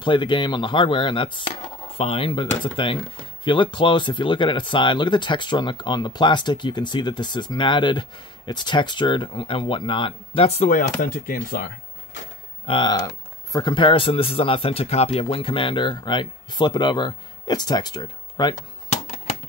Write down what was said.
Play the game on the hardware, and that's fine, but that's a thing. If you look close, if you look at it aside, look at the texture on the plastic, you can see that this is matted, it's textured, and whatnot. That's the way authentic games are. For comparison, this is an authentic copy of Wing Commander, right? You flip it over, it's textured, right?